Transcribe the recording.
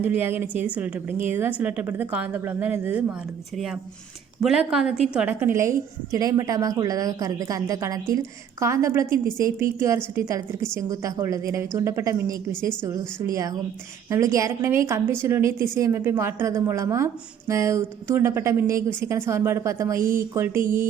சுழியாக என்ன செய்து சுழற்றப்படுங்க. இதுதான் சுழற்றப்படுது, காந்தப்புலம் தான் இது மாறுது. சரியா? புலக்காந்தத்தின் தொடக்க நிலை கிடைமட்டமாக உள்ளதாக கருதுக. அந்த கணத்தில் காந்தப்புலத்தின் திசை PQR சுற்றி தளத்திற்கு செங்குத்தாக உள்ளது. எனவே தூண்டப்பட்ட மின்னியக்கு விசை சுழியாகும். நம்மளுக்கு ஏற்கனவே கம்பி சுருளுடைய திசை அமைப்பை மாற்றுறது மூலமாக தூண்டப்பட்ட மின்னியக்கு விசைக்கான சமன்பாடு பார்த்தோமா? E equal to E.